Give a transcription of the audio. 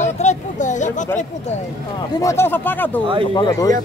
3 por 10, é 3 por 10. Pimentão só paga 2. Paga 2.